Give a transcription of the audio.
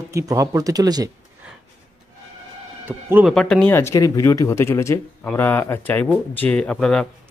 কি প্রভাব পড়তে চলেছে? তো পুরো ব্যাপারটা নিয়ে আজকের এই ভিডিওটি হতে চলেছে। আমরা চাইব যে আপনারা